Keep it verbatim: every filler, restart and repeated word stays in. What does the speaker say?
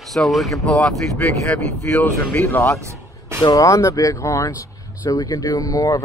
So we can pull off these big heavy fields and beadlocks. So on the big horns, so we can do more of